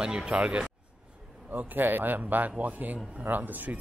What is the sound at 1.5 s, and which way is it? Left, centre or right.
Speech, right.